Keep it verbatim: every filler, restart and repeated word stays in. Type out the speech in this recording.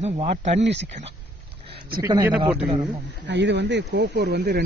வா தண்ணி சிக்கனம் சிக்கனம் இந்த காலத்துல ரொம்ப முக்கியம். இது வந்து கோஃபோர் வந்து.